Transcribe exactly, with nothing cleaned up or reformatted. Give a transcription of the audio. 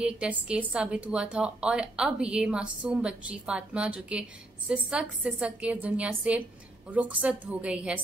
एक test case साबित हुआ था और अब ये मासूम बच्ची फातिमा जो कि सिसक सिसक के दुनिया से रुखसत हो गई है।